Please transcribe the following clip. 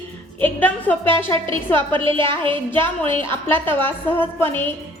एकदम सोप्या अशा ट्रिक्स वापरलेल्या आहेत, ज्यामुळे आपला तवा सहजपणे.